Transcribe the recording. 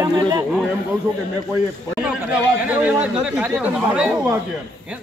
હું એમ કહું છું કે મેં કોઈ એક વાત કરી, મારો વાંક યાર.